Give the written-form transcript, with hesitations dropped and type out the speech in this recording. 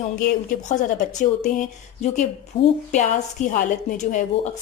होंगे, उनके बहुत ज़्यादा बच्चे होते हैं जो कि भूख प्यास की हालत में जो है वो।